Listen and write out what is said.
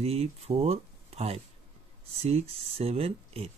3 4 5 6 7 8।